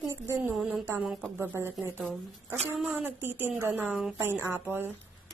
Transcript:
Technique din, no, ng tamang pagbabalat nito. Kasi yung mga nagtitinda ng pineapple,